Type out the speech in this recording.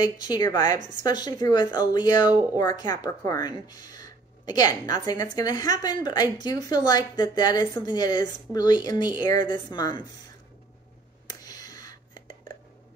Big cheater vibes, especially if you're with a Leo or a Capricorn. Again, not saying that's going to happen, but I do feel like that that is something that is really in the air this month.